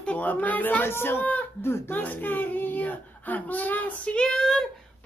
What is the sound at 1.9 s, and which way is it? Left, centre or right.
Speech, left.